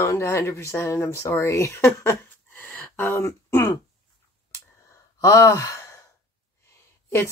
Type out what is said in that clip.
100%. I'm sorry. Oh, it's